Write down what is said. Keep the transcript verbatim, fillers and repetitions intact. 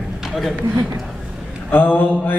Okay. Uh, well, I.